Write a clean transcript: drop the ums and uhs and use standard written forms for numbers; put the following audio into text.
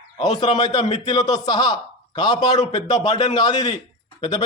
అవసరమైతే మిత్తిలతో సహా కాపాడు. పెద్ద బర్డెన్ కాదు ఇది. పెద్ద.